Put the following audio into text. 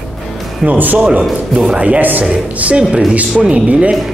Non solo, dovrai essere sempre disponibile.